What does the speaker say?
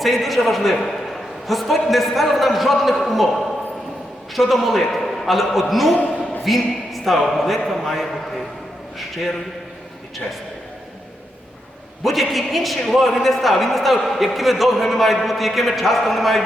Це і дуже важливо. Господь не ставив нам жодних умов щодо молитви, але одну Він ставив. Молитва має бути щирою і чесною. Будь-які інші умови він не ставив. Він не ставив, якими довгими мають бути, якими часто вони мають.